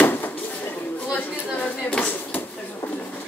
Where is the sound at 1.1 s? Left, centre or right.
Left.